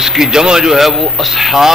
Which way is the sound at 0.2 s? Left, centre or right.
Right.